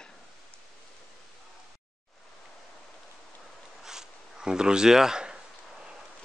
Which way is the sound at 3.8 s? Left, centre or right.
Centre.